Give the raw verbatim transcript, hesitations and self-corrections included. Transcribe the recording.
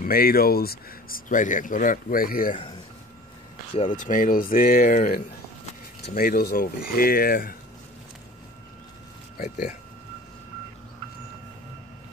Tomatoes, right here. Go right, right here. See all the tomatoes there and tomatoes over here. Right there.